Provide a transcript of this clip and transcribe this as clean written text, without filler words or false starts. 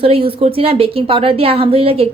Soda use করছি না, baking powder দিয়ে আলহামদুলিল্লাহ কেক।